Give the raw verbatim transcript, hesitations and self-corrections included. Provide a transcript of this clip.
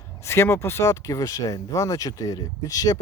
Схема посадки вишень два на чотири. Підщепи.